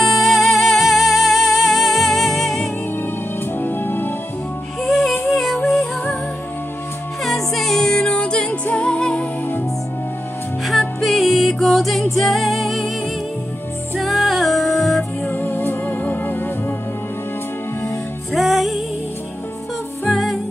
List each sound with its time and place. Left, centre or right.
0.0 s music: centre
3.5 s music: left
4.8 s music: centre
7.2 s music: centre
10.7 s music: centre
13.9 s music: centre
15.2 s music: left
18.3 s music: centre
20.1 s music: centre